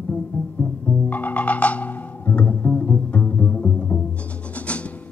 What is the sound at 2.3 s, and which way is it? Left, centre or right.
Pizzicato, left.